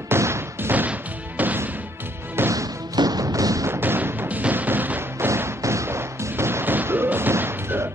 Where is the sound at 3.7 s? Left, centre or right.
Right.